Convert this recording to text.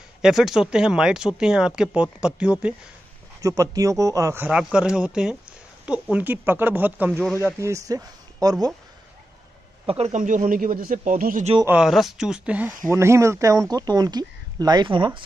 Aphids होते हैं, mites होते हैं आपके पत्तियों पे, जो पत्तियों को ख़राब कर रहे होते हैं, तो उनकी पकड़ बहुत कमज़ोर हो जाती है इससे, और वो पकड़ कमज़ोर होने की वजह से पौधों से जो रस चूसते हैं वो नहीं मिलता है उनको, तो उनकी लाइफ वहाँ।